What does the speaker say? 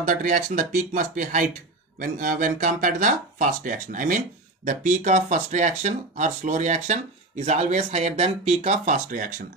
That reaction, the peak must be height when compared to the fast reaction. I mean, the peak of first reaction or slow reaction is always higher than peak of fast reaction.